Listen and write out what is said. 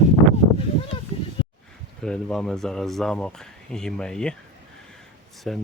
Перед вами зараз замок Гімеї. Це